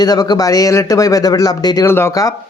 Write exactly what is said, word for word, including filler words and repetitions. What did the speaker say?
ഇനി നമുക്ക് മഴ അലർട്ടുമായി ബന്ധപ്പെട്ടുള്ള അപ്ഡേറ്റുകൾ നോക്കാം.